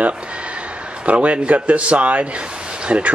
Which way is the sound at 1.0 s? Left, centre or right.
Right.